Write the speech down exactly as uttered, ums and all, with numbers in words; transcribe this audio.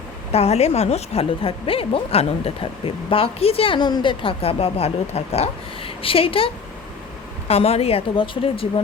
তাহলে মানুষ ভালো থাকবে এবং আনন্দে থাকবে। বাকি যে আনন্দে থাকা বা ভালো থাকা, সেইটা আমার এই এত বছরের জীবন।